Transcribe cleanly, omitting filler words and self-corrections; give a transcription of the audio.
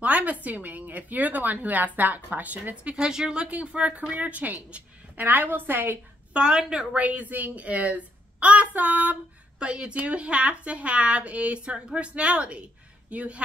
Well, I'm assuming if you're the one who asked that question, it's because you're looking for a career change. And I will say fundraising is awesome, but you do have to have a certain personality. You